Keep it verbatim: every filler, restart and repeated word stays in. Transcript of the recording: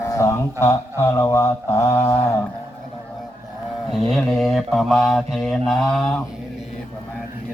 สังฆคารวตา เถเลปมาเทนะ